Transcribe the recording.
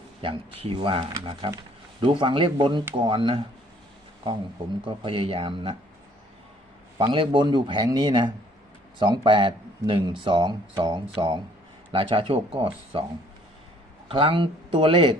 อย่างที่ว่านะครับ ดูฝั่งเลขบนก่อนนะ กล้องผมก็พยายามนะ ฝั่งเลขบนอยู่แผงนี้นะ28 12 22ราชาโชคก็2ครั้งตัวเลข